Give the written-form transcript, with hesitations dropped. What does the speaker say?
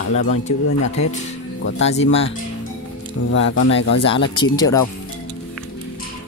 Là bằng chữ Nhật hết của Tajima. Và con này có giá là 9 triệu đồng.